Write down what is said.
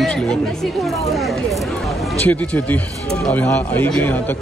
छेती छेती अब यहाँ आई गए यहाँ तक।